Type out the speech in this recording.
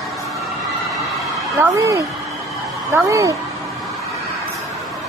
Lawi! Lawi!